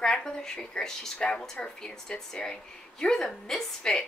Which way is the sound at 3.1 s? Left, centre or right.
Centre.